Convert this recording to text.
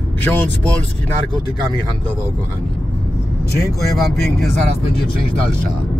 Ksiądz polski narkotykami handlował, kochani. Dziękuję wam pięknie, zaraz będzie część dalsza.